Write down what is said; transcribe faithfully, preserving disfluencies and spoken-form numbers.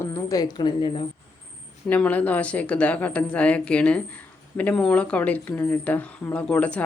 ഒന്നും കേൾക്കണില്ലല്ലോ. പിന്നെ നമ്മൾ ദോശയൊക്കെ ഇതാ കട്ടൻ ചായയൊക്കെയാണ്. പിന്നെ മോളൊക്കെ അവിടെ ഇരിക്കുന്നുണ്ട് കേട്ടോ, നമ്മളെ കൂടെ.